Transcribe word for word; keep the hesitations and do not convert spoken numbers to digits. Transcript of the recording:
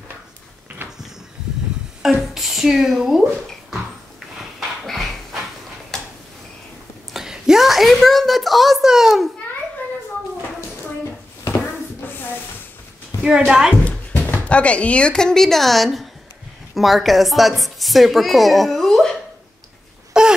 A two. Yeah, Abram, that's awesome. Now I'm gonna go one more time. You're done? Okay, you can be done. Marcus, that's super cool. Two.